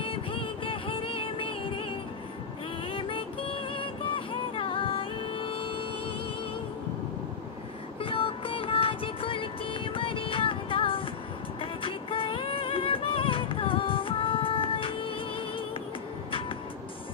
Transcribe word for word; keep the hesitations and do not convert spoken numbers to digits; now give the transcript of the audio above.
भी गहरे मेरे प्रेम की गहराई, लोक लाज कुल की मर्यादा तज कर मैं तो आई।